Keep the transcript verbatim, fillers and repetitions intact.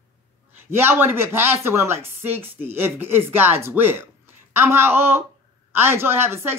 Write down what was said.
Yeah, I want to be a pastor when I'm like sixty, if it's God's will. I'm how old? I enjoy having sex.